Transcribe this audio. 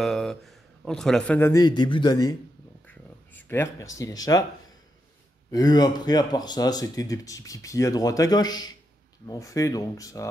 entre la fin d'année et début d'année. Donc super, merci les chats. Et après, à part ça, c'était des petits pipis à droite à gauche qui m'ont fait, donc ça.